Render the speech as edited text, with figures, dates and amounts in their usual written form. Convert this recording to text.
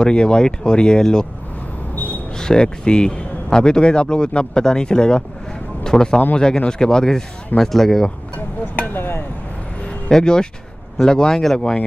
और ये वाइट और ये येलो, सेक्सी। अभी तो गाइस आप लोगों को इतना पता नहीं चलेगा, थोड़ा शाम हो जाएगा ना उसके बाद गाइस मस्त लगेगा। एक जोस्ट लगवाएंगे।